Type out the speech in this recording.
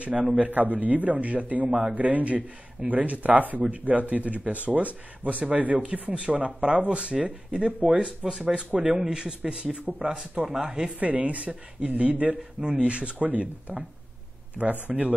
Né, no Mercado Livre, onde já tem um grande tráfego gratuito de pessoas. Você vai ver o que funciona para você e depois você vai escolher um nicho específico para se tornar referência e líder no nicho escolhido. Tá? Vai afunilando.